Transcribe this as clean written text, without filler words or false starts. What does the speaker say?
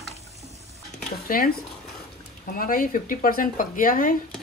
तो फ्रेंड्स, हमारा ये 50% पक गया है।